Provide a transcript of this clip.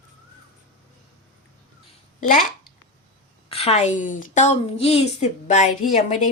และไข่ต้ม 20 ใบที่ยังไม่ได้